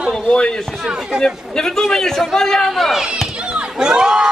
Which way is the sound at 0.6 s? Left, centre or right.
Centre.